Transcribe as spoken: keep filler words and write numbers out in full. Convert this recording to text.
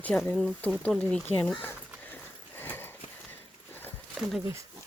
അവിടെ നിന്ന് തൂത്തോണ്ടിരിക്കുകയാണ്. കണ്ടോ ഗൈസ്?